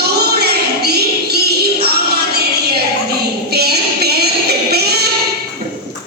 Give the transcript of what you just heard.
তোর একদিন কি আমাদেরই একদিন। প্যাঁ প্যাঁ প্যাঁ।